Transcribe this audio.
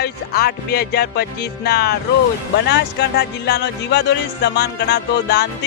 8/2025ના રોજ બનાસકાંઠા જિલ્લાનો જીવાદોરી સમાન ગણાતો દાંતી.